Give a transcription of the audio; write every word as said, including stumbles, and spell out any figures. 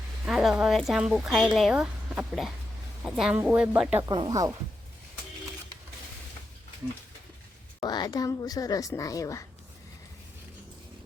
હાલો, હવે જાંબુ ખાઈ લે હો આપણે. આ જાંબુ એ બટકણું હાવ. આ જાંબુ સરસ ના એવા.